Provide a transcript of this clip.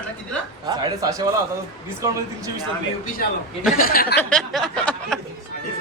650 वाला होता, डिस्काउंट मध्ये 320 ला दिला.